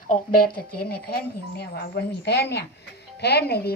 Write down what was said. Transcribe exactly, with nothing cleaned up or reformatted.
ออกแบบชัดเจนในแผนที่เนี่ยว่ามันมีแผนเนี่ยแผนในที่